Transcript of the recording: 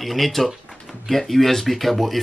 You need to get USB cable.